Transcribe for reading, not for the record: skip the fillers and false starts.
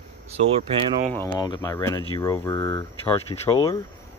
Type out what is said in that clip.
Solar panel along with my Renogy Rover charge controller.